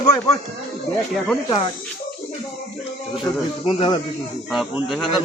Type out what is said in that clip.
দেখ এখনই টাক 50,000 দিতেছি। হ্যাঁ, 50,000।